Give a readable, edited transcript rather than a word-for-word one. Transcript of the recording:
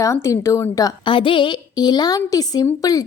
తింటూ ఉంటాం. అదే ఇలాంటి సింపుల్.